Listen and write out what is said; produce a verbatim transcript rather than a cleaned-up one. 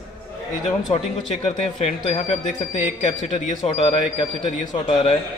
ये जब हम शॉर्टिंग को चेक करते हैं फ्रेंड, तो यहाँ पे आप देख सकते हैं एक कैपेसिटर ये शॉर्ट आ रहा है, एक कैपेसिटर ये शॉर्ट आ रहा है।